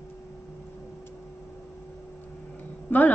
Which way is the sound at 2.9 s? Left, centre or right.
Centre.